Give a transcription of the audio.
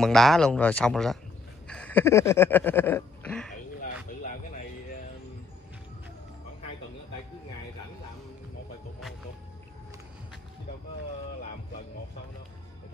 Bằng đá luôn rồi, xong rồi đó. Tự làm cái này khoảng 2 tuần đó, tại cứ ngày rảnh làm một vài cục, một cục, chứ đâu có làm một lần một xong đâu.